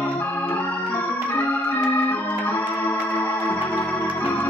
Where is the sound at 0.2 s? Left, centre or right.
Left.